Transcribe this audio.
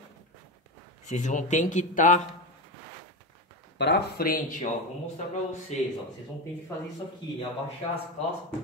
Vocês vão ter que tá pra frente, ó. Vou mostrar pra vocês, ó. Vocês vão ter que fazer isso aqui, abaixar as calças.